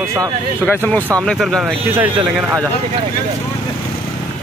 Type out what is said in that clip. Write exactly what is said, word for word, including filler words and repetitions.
तो गाइस हम लोग सामने की तरफ जाना है, किस साइड चलेंगे ना, आजा।